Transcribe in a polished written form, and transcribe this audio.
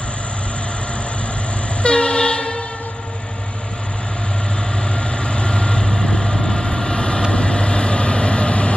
(no speech)